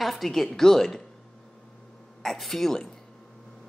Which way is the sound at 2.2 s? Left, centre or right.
Centre.